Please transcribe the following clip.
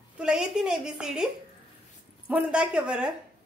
तुला येते ना ABCD? म्हणून दाखव बरं.